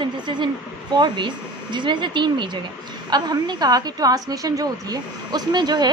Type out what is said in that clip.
Synthesis in 4 ways, जिसमें से 3 major हैं। अब हमने कहा कि ट्रांसलेशन जो होती है उसमें जो है।